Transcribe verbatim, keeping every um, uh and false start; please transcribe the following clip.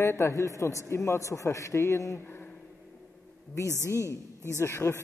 Später hilft uns immer zu verstehen, wie sie diese Schrift